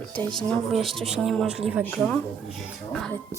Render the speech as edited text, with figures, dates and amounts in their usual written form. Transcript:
Tutaj znowu jest coś niemożliwego, ale